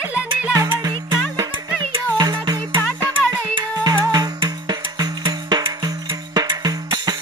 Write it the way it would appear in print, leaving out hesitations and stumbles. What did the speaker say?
నిలబడి కాళ్ళు మొక్కయ్యో, నాకై పాట పాడయ్యో.